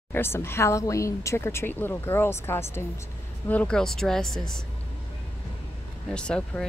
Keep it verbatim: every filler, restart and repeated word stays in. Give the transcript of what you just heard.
Here's some Halloween trick-or-treat little girls costumes, little girls' dresses. They're so pretty.